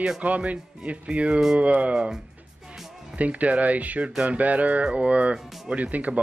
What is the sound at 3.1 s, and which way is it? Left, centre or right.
Speech, right.